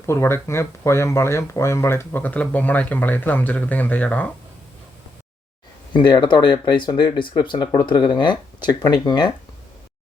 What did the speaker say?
திருப்பூர் வடக்குங்க, போயம்பாளையத்துக்கு பக்கத்தில் பொம்மநாயக்கம்பாளையத்தில் அமைஞ்சிருக்குதுங்க இந்த இடம். இந்த இடத்தோடைய ப்ரைஸ் வந்து டிஸ்கிரிப்ஷனில் கொடுத்துருக்குதுங்க, செக் பண்ணிக்கோங்க.